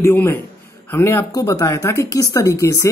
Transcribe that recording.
Video में हमने आपको बताया था कि किस तरीके से।